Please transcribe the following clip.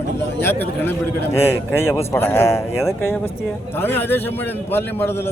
ಮಾಡಿಲ್ಲ? ಯಾಕೆ ಅದಕ್ಕೆ ಹಣ ಬಿಡುಗಡೆ? ಏ, ಕೈ ಎಬ್ಬಿಸ್ಬೇಡ. ಎದಕ್ಕೆ ಕೈ ಎಬ್ಬಿಸ್ತೀಯ? ತಾವೇ ಆದೇಶ ಮಾಡಿ ಅದನ್ನ ಪಾಲನೆ ಮಾಡೋದಿಲ್ಲ.